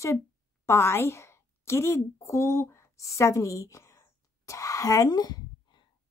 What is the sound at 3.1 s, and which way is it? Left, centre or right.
Speech, left.